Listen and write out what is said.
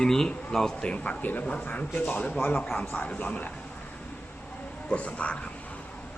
ทีนี้เราเสียงฝังเกียร์เรียบร้อยสายเกียร์ต่อเรียบร้อยเราพรามสายเรียบร้อยหมดแล้ว กดสตาร์ทครับ